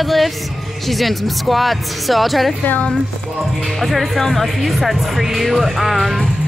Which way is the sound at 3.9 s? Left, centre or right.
Centre.